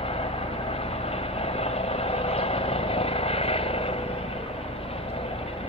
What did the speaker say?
(no speech)